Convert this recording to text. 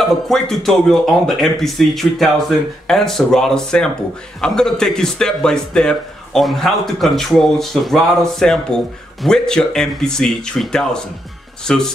Have a quick tutorial on the MPC 3000 and Serato Sample. I'm gonna take you step by step on how to control Serato Sample with your MPC 3000. So